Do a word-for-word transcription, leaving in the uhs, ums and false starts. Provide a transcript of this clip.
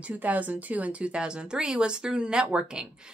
two thousand two and two thousand three was through networking.